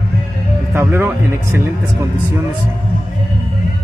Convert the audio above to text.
El tablero en excelentes condiciones.